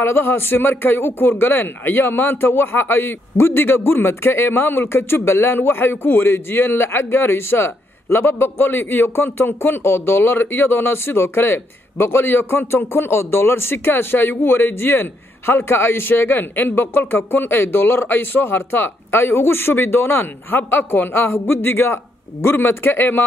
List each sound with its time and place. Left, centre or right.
0.0 s a man's voice: left